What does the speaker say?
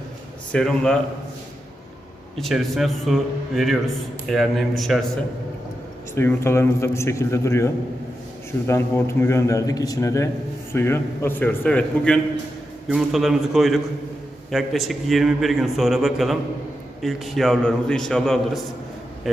Serumla içerisine su veriyoruz. Eğer nem düşerse. İşte yumurtalarımız da bu şekilde duruyor. Şuradan hortumu gönderdik. İçine de suyu basıyoruz. Evet, bugün yumurtalarımızı koyduk. Yaklaşık 21 gün sonra bakalım ilk yavrularımızı inşallah alırız.